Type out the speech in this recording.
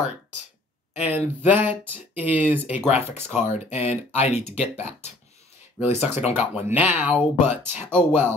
And that is a graphics card, and I need to get that. Really sucks I don't got one now, but oh well.